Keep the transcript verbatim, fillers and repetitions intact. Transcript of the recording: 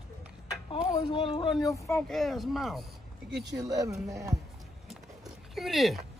I always want to run your funk ass mouth. Get you eleven, man. Give it here.